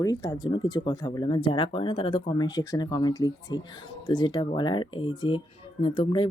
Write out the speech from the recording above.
তার জন্য কিছু কথা বললাম। আর যারা করে না তারা তো কমেন্ট সেকশানে কমেন্ট লিখছেই। তো যেটা বলার এই যে তোমরাই।